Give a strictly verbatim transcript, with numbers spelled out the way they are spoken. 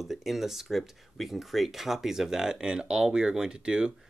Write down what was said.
In the script, we can create copies of that, and all we are going to do